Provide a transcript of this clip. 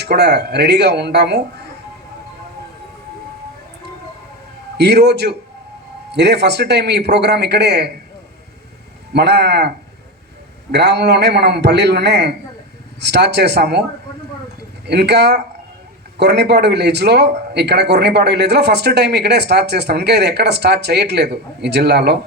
కూడా రెడీగా ఉంటాము. ఈరోజు ఇదే ఫస్ట్ టైం ఈ ప్రోగ్రాం ఇక్కడే మన గ్రామంలోనే, మనం పల్లీలోనే స్టార్ట్ చేసాము. ఇంకా కొర్నిపాడు విలేజ్లో, ఇక్కడ కొర్నిపాడు విలేజ్లో ఫస్ట్ టైం ఇక్కడే స్టార్ట్ చేస్తాం. ఇంకా ఇది ఎక్కడ స్టార్ట్ చేయట్లేదు ఈ జిల్లాలో.